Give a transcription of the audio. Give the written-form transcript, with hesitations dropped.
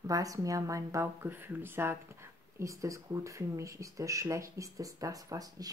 Was mir mein Bauchgefühl sagt, ist es gut für mich, ist es schlecht, ist es das, was ich